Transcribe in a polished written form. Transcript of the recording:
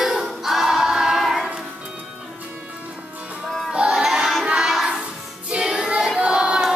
Are, but I'm hot to the core.